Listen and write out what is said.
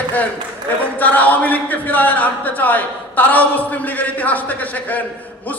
শেখেন এবং যারা আওয়ামী লীগকে ফিরায় আনতে চায় তারাও মুসলিম লীগের ইতিহাস থেকে শেখেন।